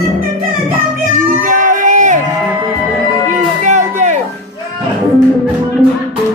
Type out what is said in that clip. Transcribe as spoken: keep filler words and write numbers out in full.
You know it! You know this!